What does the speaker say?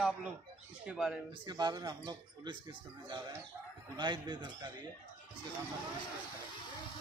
आप लोग इसके बारे में हम लोग पुलिस केस करने जा रहे हैं। गुनाहित बेदरकारी है, इसके सामने पुलिस केस करेंगे।